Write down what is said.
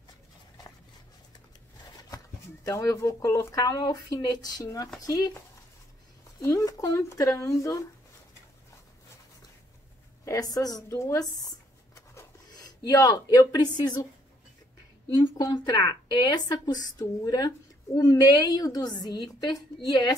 Então, eu vou colocar um alfinetinho aqui, encontrando essas duas. E, ó, eu preciso encontrar essa costura, o meio do zíper e